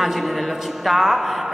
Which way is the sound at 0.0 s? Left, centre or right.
Centre.